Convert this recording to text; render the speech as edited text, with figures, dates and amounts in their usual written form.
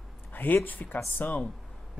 Retificação.